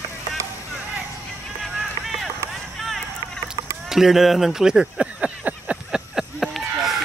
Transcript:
Clear na lang ng clear.